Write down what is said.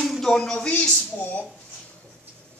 Novismo.